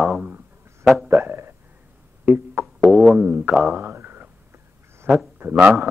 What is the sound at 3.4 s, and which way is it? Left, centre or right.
Speech, centre.